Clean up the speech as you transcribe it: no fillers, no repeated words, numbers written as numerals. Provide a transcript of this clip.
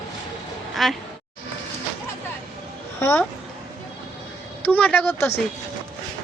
আয়। হ্যাঁ, তোমারটা করতেছি।